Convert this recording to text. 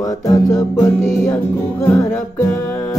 Tak seperti yang kuharapkan.